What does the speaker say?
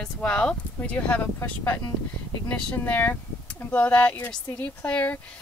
As well, we do have a push button ignition there, and below that your CD player.